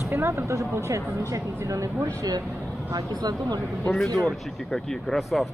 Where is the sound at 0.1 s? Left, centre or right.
Right.